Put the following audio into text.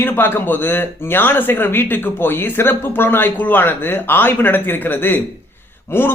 பார்க்கும்போது ஞானசேகரன் வீட்டுக்கு போய் சிறப்பு புலனாய்வு குழுவானது ஆய்வு நடத்தி இருக்கிறது. 3